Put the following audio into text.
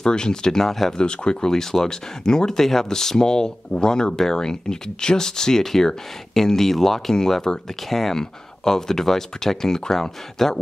Versions did not have those quick release lugs, nor did they have the small runner bearing, and you can just see it here in the locking lever, the cam of the device protecting the crown. That